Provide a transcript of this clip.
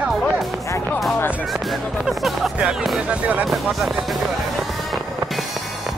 Happy.